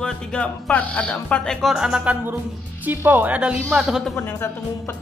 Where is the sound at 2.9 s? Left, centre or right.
Right.